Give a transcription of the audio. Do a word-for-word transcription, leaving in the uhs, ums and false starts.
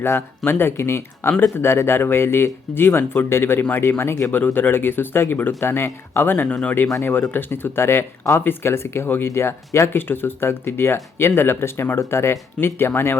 Mandakini. Amruthadhaare ಧಾರಾವಾಹಿಯಲ್ಲಿ Jeevan food delivery ಮಾಡಿ ಮನೆಗೆ ಬರುವುದರೊಳಗೆ ಸುಸ್ತಾಗಿ ಬಿಡುತ್ತಾನೆ. ಅವನನ್ನು ನೋಡಿ ಮನೆಯವರು ಪ್ರಶ್ನಿಸುತ್ತಾರೆ, ಆಫೀಸ್ ಕೆಲಸಕ್ಕೆ ಹೋಗಿದ್ಯಾ, ಯಾಕಿಷ್ಟು ಸುಸ್ತಾಗ್ತಿದ್ಯಾ ಎಂದೆಲ್ಲ ಪ್ರಶ್ನೆ ಮಾಡುತ್ತಾರೆ. ನಿತ್ಯ ಮನೆಯವರ.